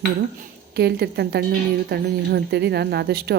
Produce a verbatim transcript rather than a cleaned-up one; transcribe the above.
ನೀರು ಕೇಳ್ತಿರ್ತಾನೆ, ತಣ್ಣು ನೀರು, ತಣ್ಣು ನೀರು ಅಂತೇಳಿ. ನಾನು ಆದಷ್ಟು.